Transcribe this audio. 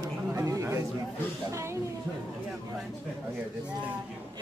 I knew you guys were. Oh, here, this.